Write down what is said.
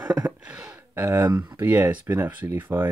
But yeah, it's been absolutely fine.